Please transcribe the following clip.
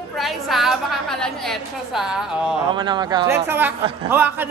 Price ha, baka kala nyo etchos ha. Oh. Ako muna maghahawak. Lex, hawakan.